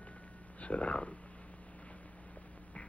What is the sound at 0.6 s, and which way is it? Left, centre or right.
Speech, left.